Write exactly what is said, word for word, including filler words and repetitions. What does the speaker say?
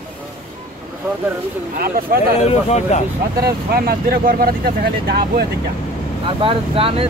আমরা সরকার সরকার ছয় মাস ধরে ঘর ভাড়া দিতেছে খালি দা বয়ে থেকে। আর বাইরে জানে।